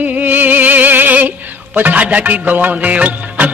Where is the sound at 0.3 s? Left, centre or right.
Right.